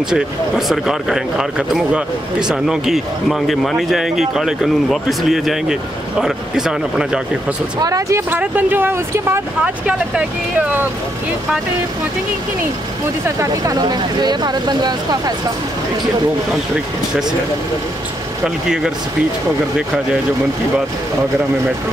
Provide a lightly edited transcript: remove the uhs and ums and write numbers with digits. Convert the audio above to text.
से और सरकार का अहंकार खत्म होगा, किसानों की मांगे मानी जाएंगी, काले कानून वापस लिए जाएंगे और किसान अपना जाके फसल। और आज ये भारत बंद जो है उसके बाद आज क्या लगता है कि ये बातें पहुंचेंगी कि नहीं मोदी सरकार के कानों में, जो ये भारत बंद हुआ है उसका फैसला? देखिए, लोकतांत्रिक प्रोसेस है। कल की अगर स्पीच को अगर देखा जाए, जो मन की बात आगरा में मेट्रो।